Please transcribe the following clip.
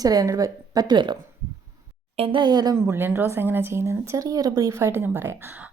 ചെയ്യാനായിട്ട് പറ്റുമല്ലോ. എന്തായാലും ബുള്ളിയൻ റോസ് എങ്ങനെയാണ് ചെയ്യുന്നതെന്ന് ചെറിയൊരു ബ്രീഫായിട്ട് ഞാൻ പറയാം.